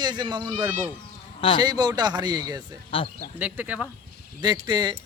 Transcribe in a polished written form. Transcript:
এই যে মামুন ভাইয়ের বউ, হ্যাঁ। সেই বউটা হারিয়ে গেছে। আচ্ছা। দেখতে কেবা? দেখতে।